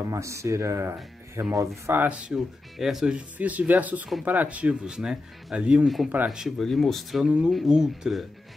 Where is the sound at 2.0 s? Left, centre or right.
Right.